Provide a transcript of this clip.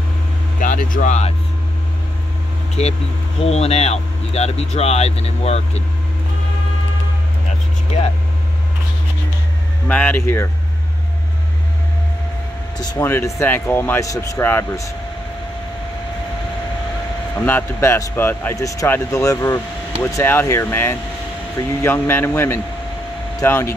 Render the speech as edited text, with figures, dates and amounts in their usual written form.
Got to drive. Can't be pulling out. You got to be driving and working. And that's what you get. I'm out of here. Just wanted to thank all my subscribers. I'm not the best, but I just try to deliver what's out here, man, for you young men and women. I'm telling you.